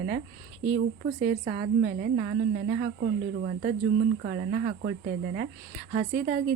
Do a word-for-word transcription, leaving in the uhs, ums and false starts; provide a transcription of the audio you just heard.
ಈ ಉಪ್ಪು ಸೇರಿಸಾದ್ಮೇಲೆ ನಾನು ನೆನೆ ಹಾಕ್ಕೊಂಡಿರುವಂಥ ಜುಮ್ಮನ್ ಕಾಳನ್ನು ಹಾಕ್ಕೊಳ್ತಾ ಇದ್ದೇನೆ. ಹಸಿದಾಗಿ.